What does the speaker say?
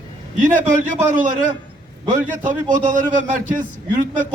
Yine bölge baroları, bölge tabip odaları ve merkez yürütme